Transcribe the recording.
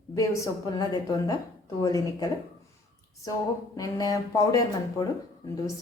ಬೇವು ಸೊಪ್ಪುಲ್ನ ದೆತ್ತೊಂದ ತೂವೊಲಿ ನಿಕಲ್. ಸೊ ನೆನ್ನೆ ಪೌಡರ್ ಮನ್ಪೊಡು. ಉಂದು.